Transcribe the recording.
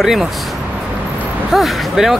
Corrimos. Esperemos.